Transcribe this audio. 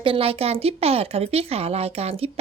เป็นรายการที่ 8 ค่ะพี่ๆขารายการที่